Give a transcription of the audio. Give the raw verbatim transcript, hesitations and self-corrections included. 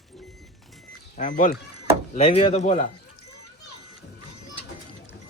હા, બોલ, લેવી હોય તો બોલા.